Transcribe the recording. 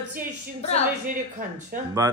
Și înțelegere canci, Ba.